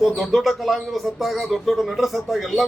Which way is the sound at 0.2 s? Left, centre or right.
Centre.